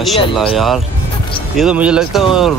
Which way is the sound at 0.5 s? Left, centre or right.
Centre.